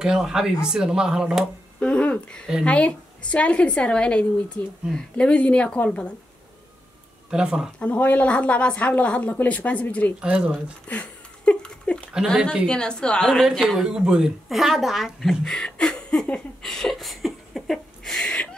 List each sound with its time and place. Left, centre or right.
0.0 s speech: centre
1.8 s speech: centre
7.2 s speech: centre
7.8 s speech: centre
10.2 s speech: centre
10.9 s a sound: centre
12.6 s speech: centre